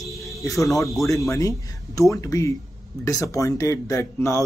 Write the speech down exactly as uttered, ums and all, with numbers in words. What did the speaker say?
If you're not good in money, don't be disappointed that now.